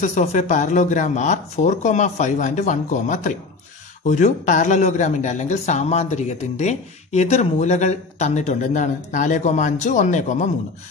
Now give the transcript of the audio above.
Of a parallelogram are 4, 5 and 1, 3. ഒരു പാരലലോഗ്രാമിന്റെ അല്ലെങ്കിൽ സാമാന്തരികത്തിന്റെ എതിർ മൂലകൾ തന്നിട്ടുണ്ട്. എന്താണ്? 4, 5, 1, 3.